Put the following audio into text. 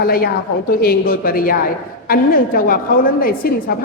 รยาของตัวเองโดยปริยาย อันเนื่องจากว่าเขานั้นได้สิ้นสภาพ